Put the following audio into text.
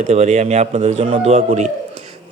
পারি। আমি আপনাদের জন্য দোয়া করি।